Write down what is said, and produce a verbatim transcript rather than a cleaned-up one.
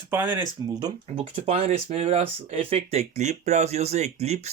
Kütüphane resmi buldum. Bu kütüphane resmine biraz efekt ekleyip, biraz yazı ekleyip.